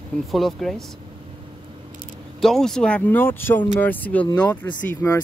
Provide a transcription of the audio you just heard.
and full of grace. Those who have not shown mercy will not receive mercy.